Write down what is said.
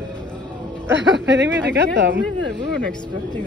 I think we have to get them. I can't believe it. We weren't expecting.